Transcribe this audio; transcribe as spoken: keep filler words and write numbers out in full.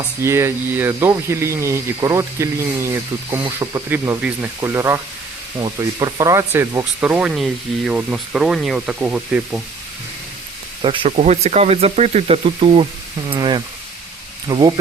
Є і довгі лінії, і короткі лінії. Тут кому що потрібно, в різних кольорах. От, і перфорація, і двохсторонні, і односторонні отакого типу. Так що, кого цікавить, запитуйте. Тут у, в описі.